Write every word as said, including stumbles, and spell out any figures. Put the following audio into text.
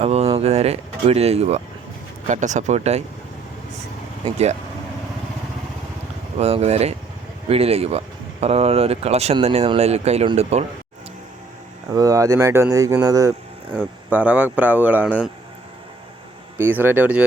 അപ്പോൾ നമുക്ക് നേരെ വീഡിയോയിലേക്ക് പോകാം. കട്ട സപ്പോർട്ടായി നിൽക്കുക. അപ്പോൾ നമുക്ക് നേരെ വീഡിയോയിലേക്ക് പോകാം. പറവകളുടെ ഒരു കളക്ഷൻ തന്നെ നമ്മളെ കയ്യിലുണ്ട് ഇപ്പോൾ. അപ്പോൾ ആദ്യമായിട്ട് വന്നിരിക്കുന്നത് പറവ പ്രാവുകളാണ്. പീസ് റേറ്റ് അവർ.